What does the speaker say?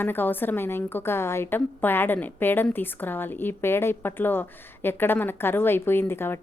మనకు అవసరమైన ఇంకొక ఐటెం పేడని తీసుకురావాలి. ఈ పేడ ఇప్పట్లో ఎక్కడ మనకు కరువు అయిపోయింది కాబట్టి.